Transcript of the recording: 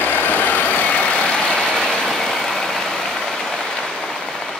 (no speech)